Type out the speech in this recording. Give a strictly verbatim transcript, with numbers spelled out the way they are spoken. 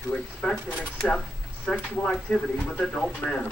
To expect and accept sexual activity with adult men.